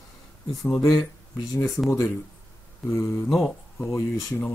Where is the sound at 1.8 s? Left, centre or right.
Left.